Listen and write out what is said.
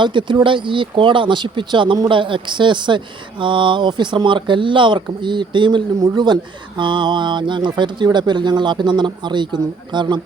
ദൗത്യത്തിലൂടെ ഈ കോട നശിപ്പിച്ച നമ്മുടെ എക്സൈസ് ഓഫീസർമാർക്ക് എല്ലാവർക്കും ഈ ടീമിൽ മുഴുവൻ ഞങ്ങൾ ഫൈറ്റർ ടിവിയുടെ പേരിൽ ഞങ്ങൾ അഭിനന്ദനം അറിയിക്കുന്നു. കാരണം.